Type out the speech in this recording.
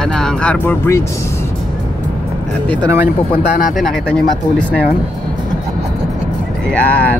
Ang Harbor Bridge. At dito naman yung pupuntahan natin. Nakita niyo yung matulis na yon. Ayan.